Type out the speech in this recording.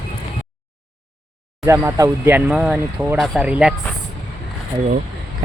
जिजामाता उद्यान मग आणि थोडासा रिलॅक्स हो.